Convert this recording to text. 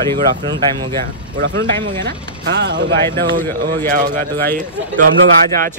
और ये good afternoon time हो गया, good afternoon time हो गया ना? हाँ, तो भाई तो हो गया होगा। तो भाई तो हम लोग आज आ